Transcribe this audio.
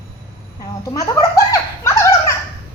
হ্যাঁ, তো মাথা গরম কর না, মাথা গরম না।